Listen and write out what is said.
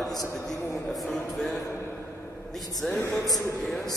Diese Bedingungen erfüllt werden, nicht selber zuerst.